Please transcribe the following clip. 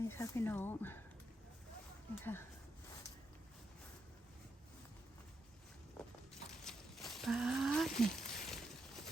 นี่ค่ะพี่น้อง นี่ค่ะ ป๊าดนี่